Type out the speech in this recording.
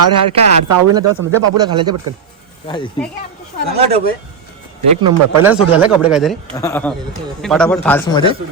अरे अरे, काय आरचा आवडेल ना तेव्हा समजे बाबूला घालायचे पटकन. एक नंबर. पहिल्यांदा सूट झालाय कपडे काहीतरी पटापट फास्ट मध्ये.